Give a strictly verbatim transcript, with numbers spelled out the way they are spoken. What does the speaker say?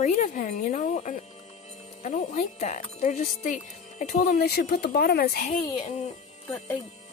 Afraid of him, you know? And I don't like that. They're just, they, I told them they should put the bottom as hay, and, but they